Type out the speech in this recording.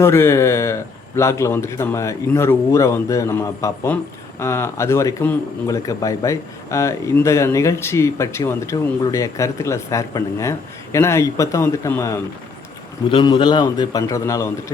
இன்னொரு விளாகில் வந்துட்டு நம்ம இன்னொரு ஊரை வந்து நம்ம பார்ப்போம். அது வரைக்கும் உங்களுக்கு பை பை. இந்த நிகழ்ச்சி பற்றி வந்துட்டு உங்களுடைய கருத்துக்களை ஷேர் பண்ணுங்கள். ஏன்னா இப்போ தான் வந்துட்டு நம்ம முதல் முதலாக வந்து பண்ணுறதுனால வந்துட்டு.